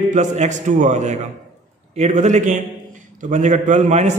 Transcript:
Plus x2 आ जाएगा। 8 को इधर लेके आए तो बन जाएगा 12 माइनस।